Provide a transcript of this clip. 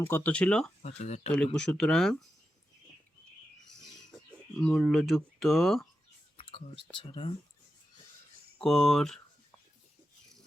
কত ছিল? তো 5,000 টাকা। লিখবো সুতরাং মূল্যযুক্ত কর ছাড়া কর।